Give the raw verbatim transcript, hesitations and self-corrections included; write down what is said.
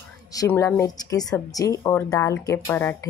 शिमला मिर्च की सब्जी और दाल के पराठे।